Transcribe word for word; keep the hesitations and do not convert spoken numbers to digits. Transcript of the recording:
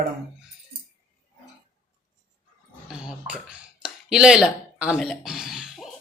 Okay, ಇಲ್ಲ ಇಲ್ಲ, ಆಮೇಲೆ.